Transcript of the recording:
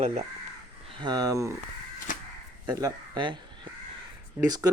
എല്ലാം ഡിസ്ക്.